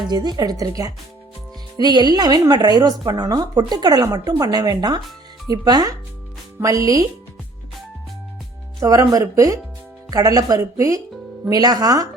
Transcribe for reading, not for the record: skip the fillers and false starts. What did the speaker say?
இது எடுத்திருக்கேன். இது எல்லாமே நம்ம ட்ரை ரோஸ்ட் பண்ணணும். பொட்டுக்கடலை மட்டும் பண்ண வேண்டாம். இப்போ மல்லி, துவரம்பருப்பு, கடலைப்பருப்பு, மிளகாய்,